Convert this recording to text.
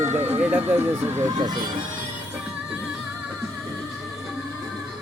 এটা তো।